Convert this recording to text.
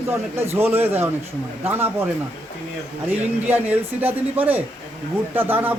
অনেকটা ঝোল হয়ে যায় অনেক সময়, দানা পড়ে না। আর এই ইন্ডিয়ান এলসিটা দিলি পরে গুড়টা দানা।